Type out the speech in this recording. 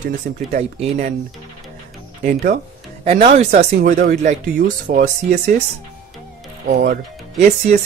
Simply type N and enter. And now it's asking whether we'd like to use for CSS or SCSS.